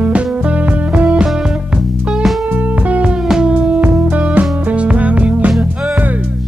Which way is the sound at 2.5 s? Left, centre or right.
Right.